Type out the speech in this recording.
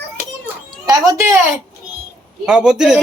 তারপর দে। হ্যাঁ, বলতি।